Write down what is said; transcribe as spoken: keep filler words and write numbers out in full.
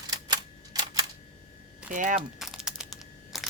แซ่บ